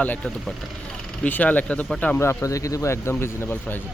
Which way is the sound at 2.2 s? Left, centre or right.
Left.